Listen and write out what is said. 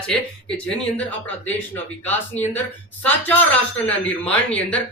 છે કે જેની અંદર આપણા દેશના વિકાસની અંદર, સાચા રાષ્ટ્રના નિર્માણની અંદર.